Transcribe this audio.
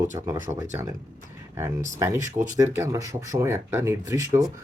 Coach আপনারা সবাই জানেন। অ্যান্ড স্প্যানিশ কোচদেরকে আমরা সবসময় একটা নির্দিষ্ট